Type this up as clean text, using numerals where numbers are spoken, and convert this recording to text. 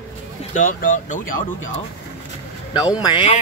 Được, được, đủ chỗ, đủ chỗ. Đủ mẹ.